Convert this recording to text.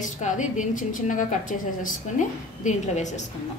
కాదు, దీన్ని చిన్న చిన్నగా కట్ చేసేసేసుకుని దీంట్లో వేసేసుకుందాం.